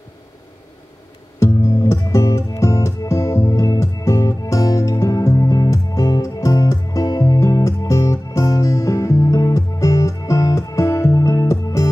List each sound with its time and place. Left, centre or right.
1.4 s music: left